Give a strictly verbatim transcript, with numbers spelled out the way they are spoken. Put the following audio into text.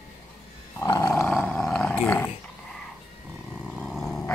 G.